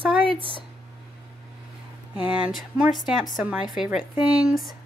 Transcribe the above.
Sides. And more stamps, so my favorite things.